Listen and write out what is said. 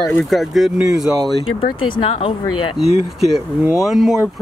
All right, we've got good news, Ollie. Your birthday's not over yet. You get one more